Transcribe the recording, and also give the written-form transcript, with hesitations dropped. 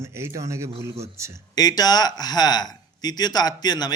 এইটা অনেকে ভুল করছে। এইটা হ্যাঁ, তৃতীয়ত আত্মীয়ের নাম।